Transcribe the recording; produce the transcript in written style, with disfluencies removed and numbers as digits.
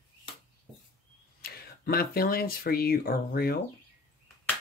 My feelings for you are real.